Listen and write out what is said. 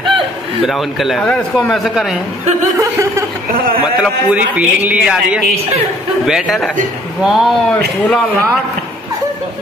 Brown colour. अगर इसको हम ऐसे करें, मतलब पूरी फीलिंग ली जा रही है, बेटर है। वाह, 16 लाख।